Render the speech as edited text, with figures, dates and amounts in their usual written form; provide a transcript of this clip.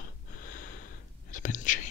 It's been changed.